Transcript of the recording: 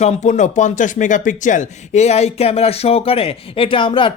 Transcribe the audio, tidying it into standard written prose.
সম্পূর্ণ 50 megapixel AI camera সহকারে এটা আমরা।